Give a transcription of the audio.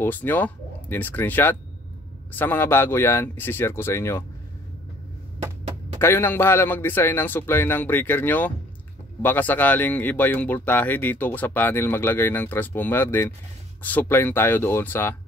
Post nyo, then screenshot. Sa mga bago yan, isi-share ko sa inyo. Kayo nang bahala mag-design ng supply ng breaker nyo. Baka sakaling iba yung voltahe dito sa panel maglagay ng transformer, din supply tayo doon sa